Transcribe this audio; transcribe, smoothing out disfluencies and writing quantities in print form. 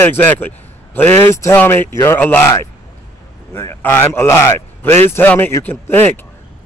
Exactly. Please tell me you're alive. I'm alive. Please tell me you can think.